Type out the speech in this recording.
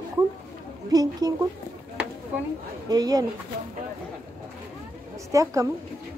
Kun pinkiin kun? Kuni. Eeyyeen. Isti akkami?